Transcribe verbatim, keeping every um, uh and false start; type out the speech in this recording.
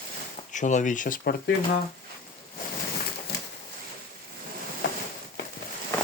Чоловіча спортивна.